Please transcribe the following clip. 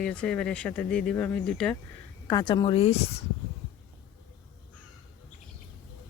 গেছে। এবার এর সাথে দিয়ে দিব আমি দুইটা কাঁচামরিচ।